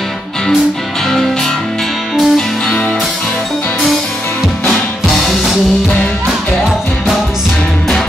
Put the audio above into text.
Everybody sing.